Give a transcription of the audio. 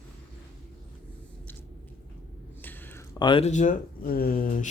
Ayrıca